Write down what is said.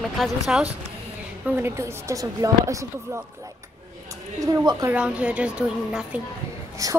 My cousin's house. What I'm gonna do is just a vlog, a simple vlog. Like, I'm just gonna walk around here just doing nothing. So.